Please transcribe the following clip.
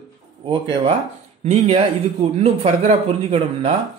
ஓகேவா? நீங்கள் இதுக்கு இன்னும் ஃபர்தராக புரிஞ்சுக்கணும்னா